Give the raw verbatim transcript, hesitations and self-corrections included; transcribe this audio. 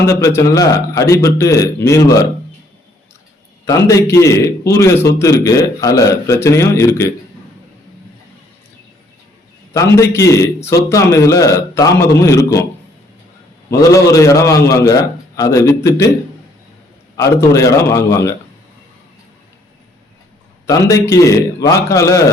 பிரச்சனைல அடிபட்டு மீள்வார். தந்தைக்கு பூர்வீக சொத்து இருக்கு, அதுல பிரச்சனையும் இருக்கு. தந்தைக்கு சொத்து அமைதியில தாமதமும் இருக்கும். முதல்ல ஒரு இடம் வாங்குவாங்க, அதை வித்துட்டு அடுத்த ஒரு இடம் வாங்குவாங்க. தந்தைக்கு வாக்கால.